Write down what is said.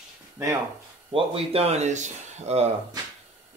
Now, what we've done is